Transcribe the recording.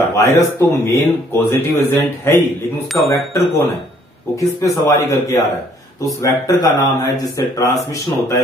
Virus तो main causative agent है ही, लेकिन उसका वेक्टर कौन है, वो किस पे सवारी करके आ रहा है? तो उस वेक्टर का नाम है जिससे ट्रांसमिशन होता है।